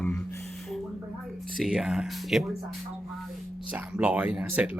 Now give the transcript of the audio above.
CRF 300 นะ เสร็จ